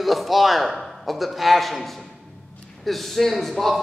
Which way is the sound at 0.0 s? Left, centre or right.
Centre.